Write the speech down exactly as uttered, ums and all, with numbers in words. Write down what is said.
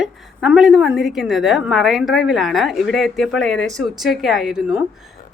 നമ്മളിന്ന് വന്നിരിക്കുന്നത് മറൈൻ ഡ്രൈവിലാണ്. ഇവിടെ എത്തിയപ്പോൾ ഏകദേശം ഉച്ചയൊക്കെ ആയിരുന്നു.